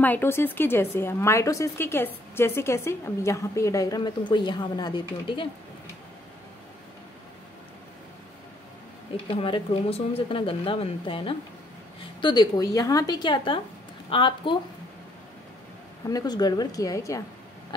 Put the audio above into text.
Mitosis के जैसे है। माइटोसिस के जैसे कैसे, अब यहाँ पे ये डायग्राम मैं तुमको यहाँ बना देती हूँ, ठीक है। एक तो हमारा क्रोमोसोम्स इतना गंदा बनता है ना, तो देखो यहाँ पे क्या था, आपको हमने कुछ गड़बड़ किया है क्या?